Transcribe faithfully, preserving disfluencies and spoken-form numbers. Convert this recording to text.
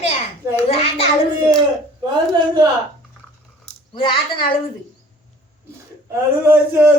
ஒரு ஆட்டம் அழுவுது. ஒரு ஆட்டம் அழுவுது. அழுவாச்சா.